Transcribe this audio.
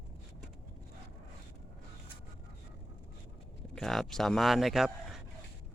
ครับสามารถนะครับ